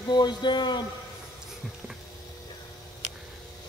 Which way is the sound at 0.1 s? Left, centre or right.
Left.